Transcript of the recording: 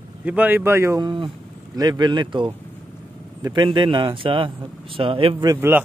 Iba-iba yung level nito. Depende na sa every block.